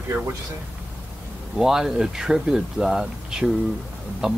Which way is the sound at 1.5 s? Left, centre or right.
Centre.